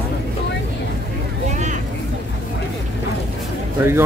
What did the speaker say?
Are you going?